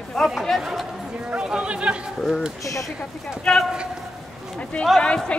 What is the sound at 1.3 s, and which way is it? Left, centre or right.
Chatter, centre.